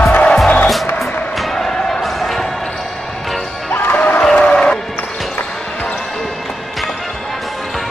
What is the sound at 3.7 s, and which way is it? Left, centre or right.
Music, left.